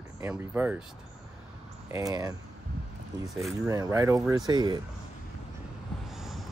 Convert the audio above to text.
And reversed. And he said you ran right over his head.